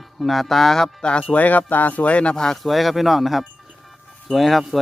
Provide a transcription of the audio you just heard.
หน้าตาครับตาสวยครับตาสวยหน้าผากสวยครับพี่น้องนะครับ สวยครับสวย